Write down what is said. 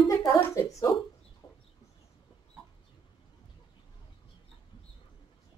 Cada sexo.